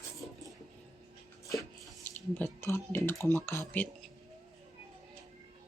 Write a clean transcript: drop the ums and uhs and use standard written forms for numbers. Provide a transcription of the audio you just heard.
Ba ito? Hindi na kumakapit.